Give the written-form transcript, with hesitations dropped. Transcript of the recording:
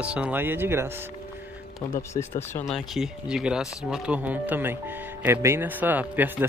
Estaciona lá e é de graça. Então dá pra você estacionar aqui de graça de motorhome também. É bem nessa perto.